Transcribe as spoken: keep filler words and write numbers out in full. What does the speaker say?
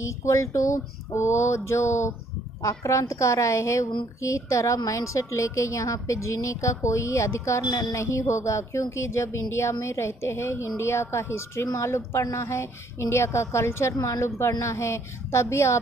Equal to वो जो आक्रांतकार आए हैं उनकी तरह माइंडसेट लेके यहाँ पे जीने का कोई अधिकार नहीं होगा, क्योंकि जब इंडिया में रहते हैं, इंडिया का हिस्ट्री मालूम पड़ना है, इंडिया का कल्चर मालूम पड़ना है, तभी आप।